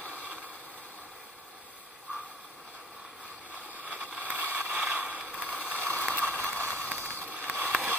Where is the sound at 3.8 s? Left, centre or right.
Right.